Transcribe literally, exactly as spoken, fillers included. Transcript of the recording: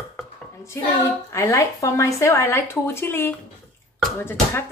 And chili. I like for myself. I like two chili. เราจะ cut.